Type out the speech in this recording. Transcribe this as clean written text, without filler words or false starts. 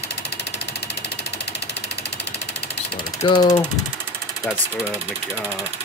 Just let it go. That's the